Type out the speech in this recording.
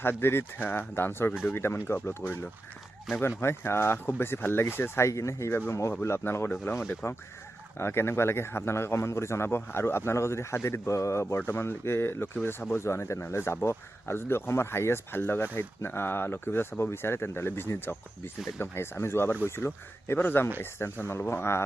সাতদেৰিত ডান্সৰ ভিডিঅ' কেইটামানকে আপলোড কৰিলোঁ। এনেকুৱা নহয়, খুব বেছি ভাল লাগিছে চাই কিনে, সেইবাবে মই ভাবিলোঁ আপোনালোকক দেখুৱাওঁ। কেনেকুৱা লাগে আপোনালোকে কমেণ্ট কৰি জনাব। আৰু আপোনালোকে যদি সাদেৰীত বৰ্তমানলৈকে লক্ষী পূজা চাব যোৱা নাই, তেনেহ'লে যাব। আৰু যদি অসমৰ হাইয়েষ্ট ভাল লগা ঠাইত লক্ষী পূজা চাব বিচাৰে, তেনেহ'লে বিজনীত যাওক। বিজনীত একদম হাইয়েষ্ট। আমি যোৱাবাৰ গৈছিলোঁ, এইবাৰো যাম, টেনশ্যন নল'ব।